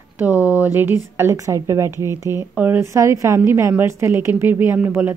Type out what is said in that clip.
तो लेडीज़ अलग साइड पे बैठी हुई थी और सारी फैमिली मेम्बर्स थे, लेकिन फिर भी हमने बोला।